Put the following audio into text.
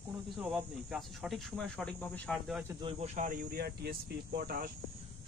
কোনো কিছুর অভাব নেই। গাছে সঠিক সময় সঠিকভাবে সার দেওয়া হয়েছে, জৈব সার, urea, TSP, potash.